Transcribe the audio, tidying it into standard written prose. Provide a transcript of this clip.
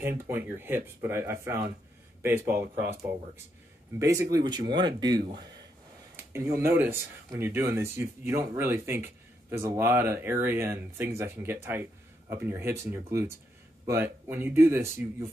Pinpoint your hips, but I found baseball, lacrosse ball works. And basically what you want to do, and you'll notice when you're doing this, you don't really think there's a lot of area and things that can get tight up in your hips and your glutes. But when you do this, you